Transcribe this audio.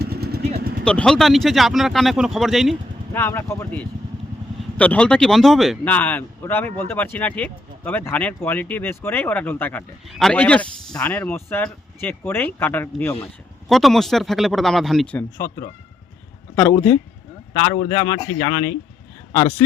তো ঢলতা নিচে যে আপনার কানে কোনো খবর যায়নি? না, আমরা খবর দিয়েছি। তো ঢলতা কি বন্ধ হবে? না, ওটা আমি বলতে পারছি না ঠিক, তবে ধানের কোয়ালিটি বেস করেই ওরা ডলতা কাটে। আর এই যে এবার ধানের মশার চেক করেই কাটার নিয়ম আছে। কত মশ্চার থাকলে পরে আমরা ধান নিচ্ছেন? 17। তার ঊর্ধ্বে? তার ঊর্ধ্বে আমার ঠিক জানা নেই। আর।